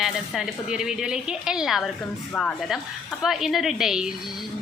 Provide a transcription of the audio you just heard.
Madam സെവന്റെ പുതിയൊരു വീഡിയോയിലേക്ക് എല്ലാവർക്കും സ്വാഗതം. അപ്പോൾ ഇന്നൊരു.